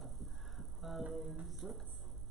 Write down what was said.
Look.